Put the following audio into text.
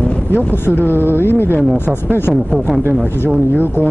良くする意味でもサスペンションの交換っていうのは非常に有効。